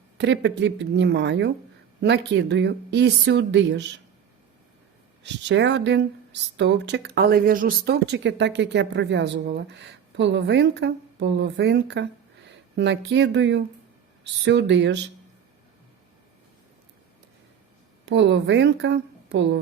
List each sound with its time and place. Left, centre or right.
0.2 s speech: right
5.2 s speech: right
18.0 s a woman's voice: right